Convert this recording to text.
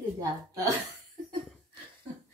Jatuh.